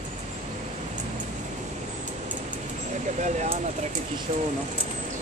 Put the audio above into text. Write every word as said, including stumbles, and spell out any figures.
E che belle anatre che ci sono.